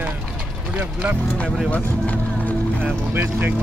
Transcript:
Good afternoon, everyone. I am Umesh Cheng.